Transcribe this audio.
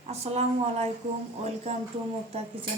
আসসালামু আলাইকুম, welcome to Mukta kitchen.